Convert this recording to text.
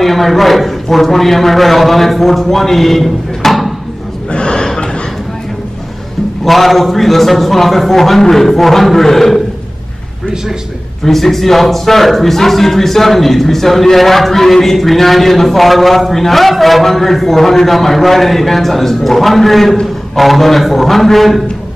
On my right, 420 on my right, all done at 420. Lot 03, let's start this one off at 400, 400. 360. 360 off the start, 360, 370, 370 I have, 380, 390 on the far left, 390, 400, 400 on my right, any advance on is 400, all done at 400.